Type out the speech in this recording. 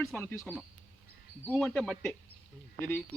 మనం తీసుకున్నాం. భూమి అంటే మట్టే. ఇది.